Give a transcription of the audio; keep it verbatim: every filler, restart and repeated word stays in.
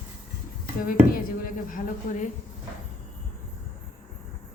তবে পেঁয়াজগুলোকে ভালো করে।